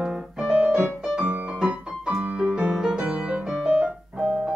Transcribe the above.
(no speech)